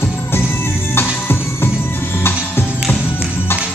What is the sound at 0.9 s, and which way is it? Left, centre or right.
Music, left.